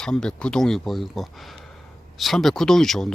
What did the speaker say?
309동이 보이고 309동이 좋은.